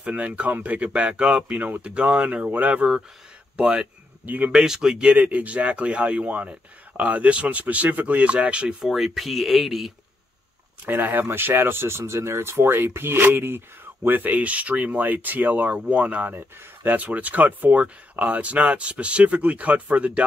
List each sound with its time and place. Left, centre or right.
0.0 s speech: right
4.2 s speech: right
4.6 s speech: centre
5.1 s speech: right
8.8 s speech: centre
10.9 s speech: right
14.0 s speech: right